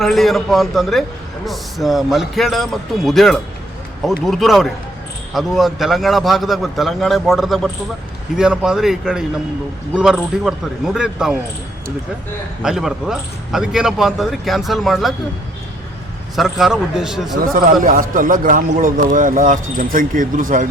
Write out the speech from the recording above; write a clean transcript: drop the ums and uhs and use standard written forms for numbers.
ಹಳ್ಳಿ ಏನಪ್ಪ ಅಂತಂದರೆ ಮಲ್ಖೇಡ ಮತ್ತು ಮುದೇಳ ಅವು ದೂರ ದೂರ ಅವ್ರಿ. ಅದು ತೆಲಂಗಾಣ ಭಾಗದಾಗ, ತೆಲಂಗಾಣ ಬಾರ್ಡರ್ದಾಗ ಬರ್ತದೆ. ಇದೇನಪ್ಪ ಅಂದರೆ ಈ ಕಡೆ ನಮ್ಮದು ಗುಲ್ಬರ್ಗ ರೂಟಿಗೆ ಬರ್ತದೆ ರೀ. ನೋಡ್ರಿ ತಾವು ಇದಕ್ಕೆ ಅಲ್ಲಿ ಬರ್ತದೆ. ಅದಕ್ಕೇನಪ್ಪ ಅಂತಂದ್ರೆ ಕ್ಯಾನ್ಸಲ್ ಮಾಡ್ಲಕ್ಕೆ ಸರ್ಕಾರ ಉದ್ದೇಶಿಸಿದ. ಅಲ್ಲ ಸರ್, ಅಲ್ಲಿ ಅಷ್ಟೆಲ್ಲ ಗ್ರಾಮಗಳು ಅದಾವೆ, ಎಲ್ಲ ಅಷ್ಟು ಜನಸಂಖ್ಯೆ ಇದ್ರು ಸಹ.